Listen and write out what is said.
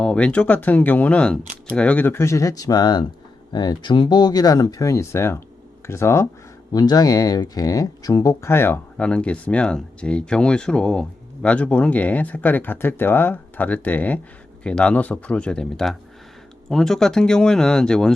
왼쪽 같은 경우는 제가 여기도 표시를 했지만 중복이라는 표현이 있어요. 그래서 문장에 이렇게 중복하여 라는 게 있으면 이제 이 경우의 수로 마주 보는 게 색깔이 같을 때와 다를 때 이렇게 나눠서 풀어줘야 됩니다. 오른쪽 같은 경우에는 이제.